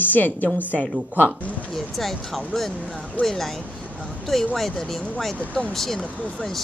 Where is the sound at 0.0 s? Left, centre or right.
Left.